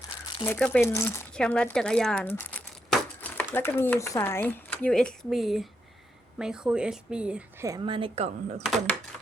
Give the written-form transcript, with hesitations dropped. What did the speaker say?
นี่ก็เป็นแคมรัดจักรยาน แล้วก็มีสาย USB micro USB แถมมาในกล่องทุกคน